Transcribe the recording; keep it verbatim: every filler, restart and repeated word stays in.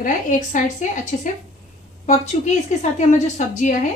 एक साइड से अच्छे से पक चुकी है। इसके साथ ही हमारी जो सब्जियां है।